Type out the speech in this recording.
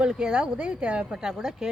உங்களுக்கு ஏதாவது உதவி தேவைப்பட்டால் கூட.